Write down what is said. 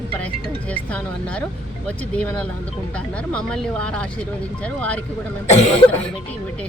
ప్రయత్నం చేస్తాను అన్నారు. వచ్చి దీవెనలు అందుకుంటా అన్నారు. మమ్మల్ని వారు ఆశీర్వదించారు. వారికి కూడా మేము వస్త్రాలు పెట్టి ఇన్విటేషన్.